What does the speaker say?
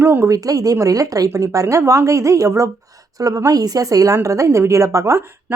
உங்கள் வீட்டில் இதே முறையில் ட்ரை பண்ணி பாருங்கள். வாங்க, இது எவ்வளோ சுலபமாக ஈஸியாக செய்யலான்றதை இந்த வீடியோவில் பார்க்கலாம்.